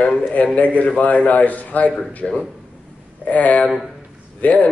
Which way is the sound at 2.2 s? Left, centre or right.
Left.